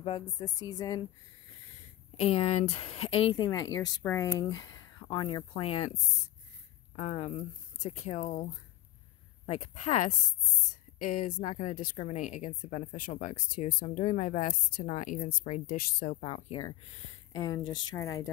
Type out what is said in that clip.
Bugs this season, and anything that you're spraying on your plants to kill like pests is not going to discriminate against the beneficial bugs too. So I'm doing my best to not even spray dish soap out here and just try to